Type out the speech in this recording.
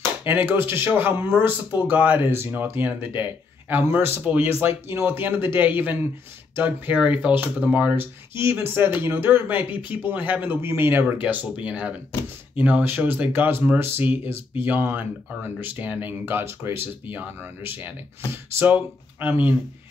And it goes to show how merciful God is, you know, at the end of the day. How merciful he is. Like, you know, at the end of the day, even Doug Perry, Fellowship of the Martyrs, he even said that, you know, there might be people in heaven that we may never guess will be in heaven. You know, it shows that God's mercy is beyond our understanding. God's grace is beyond our understanding. So, I mean,